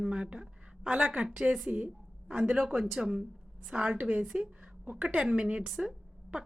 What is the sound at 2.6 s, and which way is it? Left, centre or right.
A woman's voice, centre.